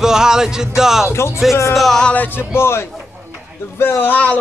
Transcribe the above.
Holla at your dog. Big Star, holla at your boy. The Ville, holla.